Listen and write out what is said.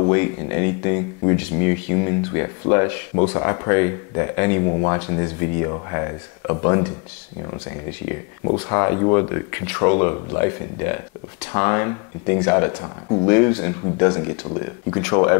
Weight in anything. We're just mere humans. We have flesh. Most High, I pray that anyone watching this video has abundance, you know what I'm saying, this year. Most High, you are the controller of life and death, of time and things out of time, who lives and who doesn't get to live. You control